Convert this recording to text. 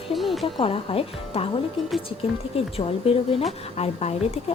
ফ্লেমে এটা করা হয় তাহলে কিন্তু চিকেন থেকে জল বেরোবে না আর বাইরে থেকে।